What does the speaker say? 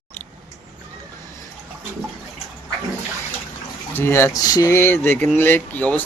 ঠিক আছে, দেখে নিলে কি অবস্থা।